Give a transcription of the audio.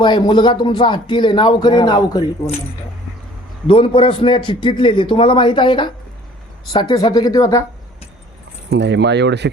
आहे. मुलगा तुमचा हट्टील आहे, नावकरी नावकरी. दोन प्रश्न या चिठ्ठीत लिहिले, तुम्हाला माहित आहे का? साते साते किती होता? नाही, मा एवढं.